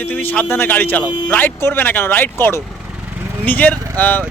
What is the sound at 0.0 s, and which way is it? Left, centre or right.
Speech, left.